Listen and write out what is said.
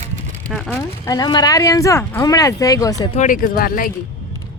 હા, અને અમારા આર્યન જો હમણાં જ થઈ ગયો છે, થોડીક જ વાર લાગી.